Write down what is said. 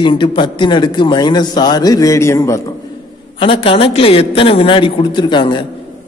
Into 10 அடுக்கு -6 radian பார்த்தோம். ஆனா கணக்குல எத்தனை வினாடி கொடுத்துருக்காங்க?